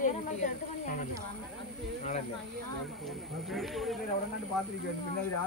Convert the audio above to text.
അവിടെ കണ്ട് പാത്തിരിക്കുവായിരുന്നു. പിന്നെ അത്.